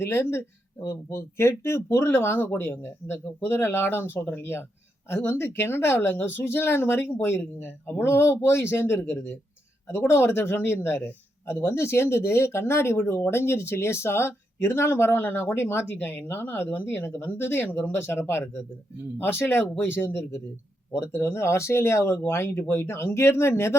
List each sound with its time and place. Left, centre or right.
0.0 s speech: left